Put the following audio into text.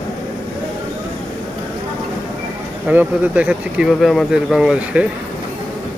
আমি আপনাদের দেখাচ্ছি কিভাবে আমাদের বাংলাদেশে।